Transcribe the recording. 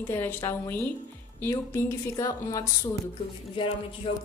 Internet tá ruim e o ping fica um absurdo, que eu geralmente jogo.